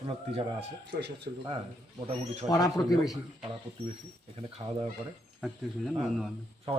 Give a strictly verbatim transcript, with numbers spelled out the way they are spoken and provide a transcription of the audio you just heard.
শরণার্থী যারা আছে, হ্যাঁ, মোটামুটি ছয় পাড়া সাতশো লোক, প্রতিবেশী। পাড়া প্রতিবেশী এখানে খাওয়া দাওয়া করে, আত্মীয় স্বজন, বন্ধু বান্ধব। সবাই।